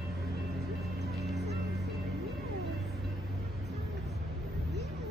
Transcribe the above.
Yes.